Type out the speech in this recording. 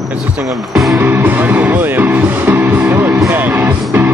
Consisting of Michael Williams, Killer K.